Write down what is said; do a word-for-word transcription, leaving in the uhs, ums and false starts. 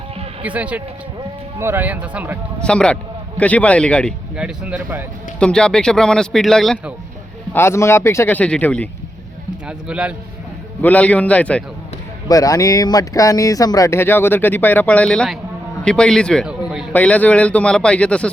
किसन शेठ मोराळे यांचा सम्राट. सम्राट. कशी पळाली गाडी? गाडी सुंदर पळाली. तुमच्या अपेक्षेप्रमाणे स्पीड लागलं? हो. आज मग अपेक्षा कशाची ठेवली? आज गुलाल. गुलाल घेऊन जायचं आहे. हो. बरं, आणि मटका आणि सम्राट ह्याच्या अगोदर कधी पायरा पळालेला? नाही. ही पहिलीच वेळ? हो, पहिली. पहिल्याच वेळेला तुम्हाला पाहिजे तसं.